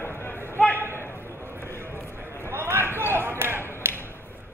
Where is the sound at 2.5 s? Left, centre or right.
Right.